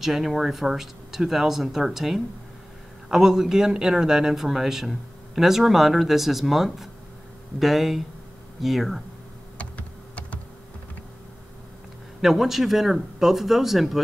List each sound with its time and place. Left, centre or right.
0.0 s a man's voice: centre
9.6 s computer keyboard: left
12.2 s speech: centre